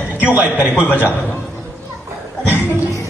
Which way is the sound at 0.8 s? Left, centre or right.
Left.